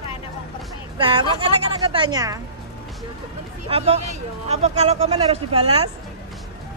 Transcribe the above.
Nah, makanya kan aku tanya. Apa kalau komen harus dibalas?